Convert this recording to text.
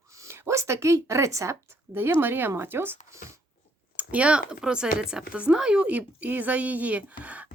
Ось такий рецепт дає Марія Матіос. Я про цей рецепт знаю і за її.